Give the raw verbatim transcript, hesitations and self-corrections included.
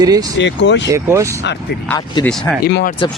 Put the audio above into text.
তিরিশ একুশ একুশ আটত্রিশ। আটত্রিশ। হ্যাঁ। Imo WhatsApp.